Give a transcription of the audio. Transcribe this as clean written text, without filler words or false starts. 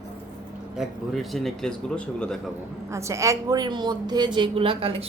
এক ভরির যে নেকলেসগুলো সেগুলো দেখাবো। আচ্ছা, এক ভরির মধ্যে যেগুলা কালেকশন।